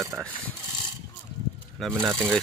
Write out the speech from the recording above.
Taas. Alamin natin, guys.